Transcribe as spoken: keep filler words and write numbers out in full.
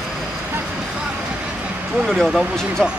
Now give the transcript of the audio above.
左右六到五星场。